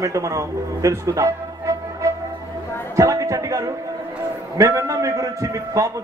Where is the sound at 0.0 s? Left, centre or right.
Right.